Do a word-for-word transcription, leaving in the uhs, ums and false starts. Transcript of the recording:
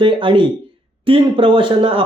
आणि तीन प्रवाशांना.